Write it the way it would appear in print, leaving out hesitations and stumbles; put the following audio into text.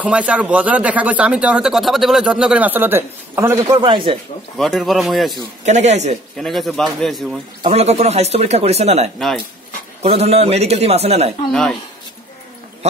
সোমাইছে আৰু বজাৰত দেখা গৈছে। আমি তেওঁৰ সৈতে কথা পাতিবলৈ যত্ন কৰিম। আচলতে আপোনালোকে ক'ৰ পৰা আহিছে? গুৱাহাটীৰ পৰা মই আহিছো। কেনেকে আহিছে? কেনেকে আহিছো? বাছ দি আহিছো মই। আপোনালোকৰ কোনো স্বাস্থ্য পৰীক্ষা কৰিছে নে নাই? নাই। কোনো ধৰণৰ মেডিকেল টিম আছে নে নাই? নাই।